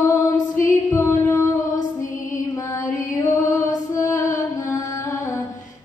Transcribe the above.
Svi ponosni, Marijo slavna.